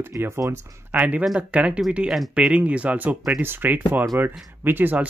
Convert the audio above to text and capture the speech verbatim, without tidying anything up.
Earphones, and even the connectivity and pairing is also pretty straightforward, which is also